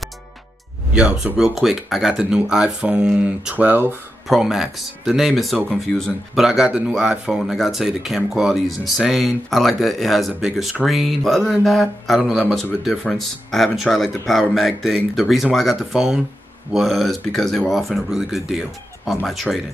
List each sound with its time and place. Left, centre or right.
0.9 s speech: centre
4.3 s speech: centre
6.4 s speech: centre